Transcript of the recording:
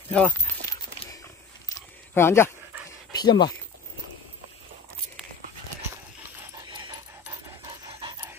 야, 그냥 앉아. 피 좀 봐.